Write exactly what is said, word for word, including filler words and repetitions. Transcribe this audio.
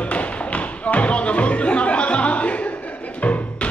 No, no, cabrón, una pata.